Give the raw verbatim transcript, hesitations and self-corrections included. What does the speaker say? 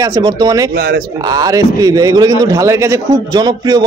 আছে বর্তমানে আর এসপি, এগুলো কিন্তু ঢালাইয়ের কাছে খুব জনপ্রিয়।